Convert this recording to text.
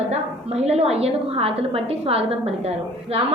వద్ద మహిళలు అయ్యన్నకు హారతులు పట్టి స్వాగతం పలికారు.